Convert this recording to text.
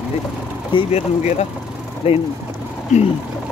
केही बेर रुकेर प्लेन।